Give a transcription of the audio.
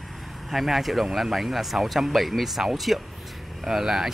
22 triệu đồng lăn bánh là 676 triệu là anh.